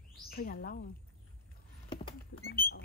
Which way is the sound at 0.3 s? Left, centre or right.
Left.